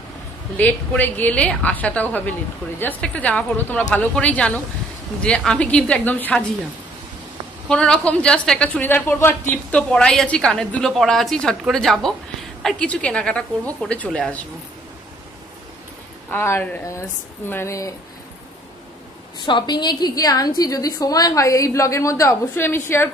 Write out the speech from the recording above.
Late করে গেলে আসাটাও হবে লেট করে। জাস্ট একটা জামা পরবো, তোমরা ভালো করেই জানো যে আমি কিন্তু একদম সাজি না, কোনো রকম জাস্ট একটা চুড়িদার পরবো, আর টিপ তো পরাই আছি, কানের দুলো পরা আছি, ঝট করে যাব আর কিছু কেনাকাটা করব, করে চলে আসবো। আর মানে শপিং এ কি কি আনছি যদি সময় হয় এই ব্লগের মধ্যে অবশ্যই আমি শেয়ার।